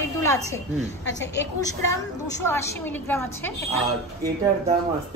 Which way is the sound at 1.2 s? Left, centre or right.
Left.